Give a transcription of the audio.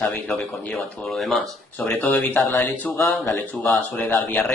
Sabéis lo que conlleva todo lo demás. Sobre todo evitar la lechuga. La lechuga suele dar diarrea.